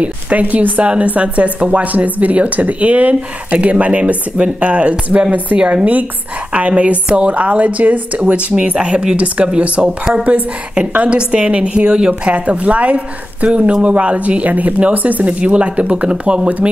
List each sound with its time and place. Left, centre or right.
0.0 s speech: right
5.6 s a woman's voice: right
7.1 s a woman's voice: right
7.3 s speech: right
8.7 s a woman's voice: right
12.3 s a woman's voice: right
16.4 s speech: right